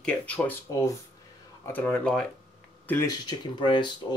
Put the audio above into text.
Get a choice of, I don't know, like delicious chicken breast.